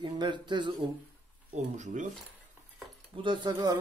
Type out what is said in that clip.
İnvertez olmuş oluyor. Bu da tabi.